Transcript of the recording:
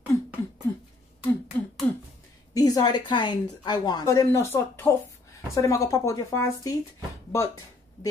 These are the kinds I want. So them not so tough. So them are gonna pop out your false teeth, but